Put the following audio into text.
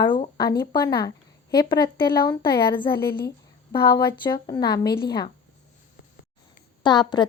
आळू आणि पणा हे प्रत्यय लावून तयार झालेली भाववाचक नामे लिहा. ता.